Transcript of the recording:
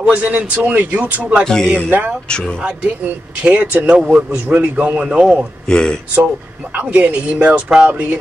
Wasn't in tune to YouTube like I am now. True. I didn't care to know what was really going on. Yeah. So I'm getting emails probably.